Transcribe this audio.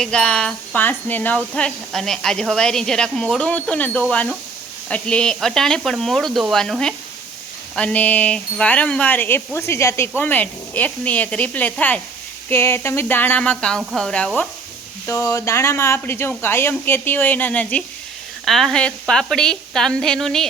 5:09 થઈ અને આજે હવારી જરાક મોડું હતું ને દોવાનું, એટલે અટાણે પણ મોડું દોવાનું હે. અને વારંવાર એ પૂછી જાતી કોમેન્ટ એકની એક રિપ્લે થાય કે તમે દાણામાં કાઉ ખવડાવો. તો દાણામાં આપણી જો હું કાયમ કહેતી હોય એના નજી આ હે પાપડી કામધેનુની.